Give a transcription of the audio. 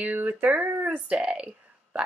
You Thursday.